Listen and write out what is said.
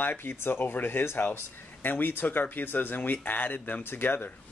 My pizza over to his house, and we took our pizzas and we added them together.